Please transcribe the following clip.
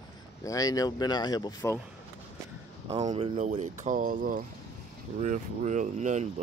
Now, I ain't never been out here before. I don't really know where their cars are. For real, for real, or nothing, but.